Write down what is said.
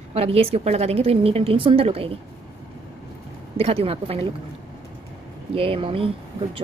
और अब ये इसके ऊपर लगा देंगे तो ये neat and clean सुंदर लुक आएगी। दिखाती हूँ मैं आपको फाइनल लुक। ये mommy good job.